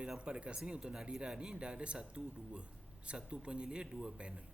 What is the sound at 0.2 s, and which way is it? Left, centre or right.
Speech, right.